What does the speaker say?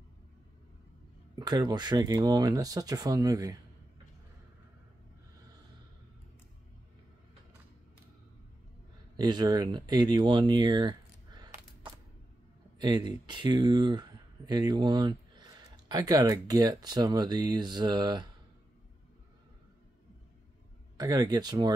Incredible Shrinking Woman. That's such a fun movie. These are an 81 year, 82, 81. I gotta get some of these. I gotta get some more.